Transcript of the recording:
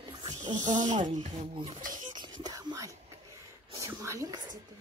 Вот она маленькая будет. Привет, да, маленькая. Все маленькая.